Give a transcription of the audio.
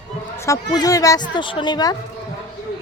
সব পুজোয় ব্যস্ত শনিবার।